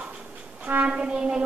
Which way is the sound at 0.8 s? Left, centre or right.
Right.